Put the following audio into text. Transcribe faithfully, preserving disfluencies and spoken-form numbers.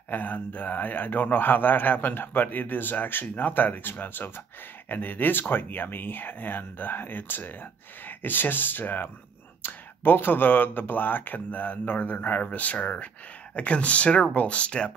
And uh, I, I don't know how that happened, but it is actually not that expensive, and it is quite yummy. And uh, it's uh, it's just um, both of the, the black and the Northern Harvest are a considerable step.